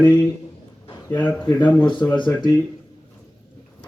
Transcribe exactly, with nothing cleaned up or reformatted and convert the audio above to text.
आणि या क्रीडा महोत्सवासाठी.